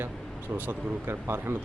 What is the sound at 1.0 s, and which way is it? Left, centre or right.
Speech, right.